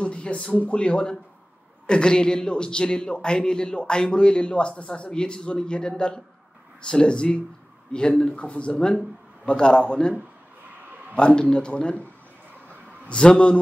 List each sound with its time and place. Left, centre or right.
0.0 s a man's voice: left
11.1 s speech: left
13.1 s speech: centre